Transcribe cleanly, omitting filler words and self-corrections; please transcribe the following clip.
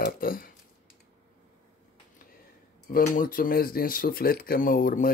Vă mulțumesc din suflet că mă urmăriți.